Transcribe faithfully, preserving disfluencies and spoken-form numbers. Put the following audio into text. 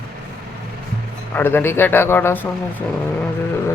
அடுத்த டிக்கெட்டாக.